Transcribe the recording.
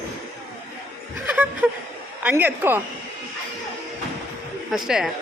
ಹಂಗೆ ಎತ್ಕೋ ಅಷ್ಟೇ.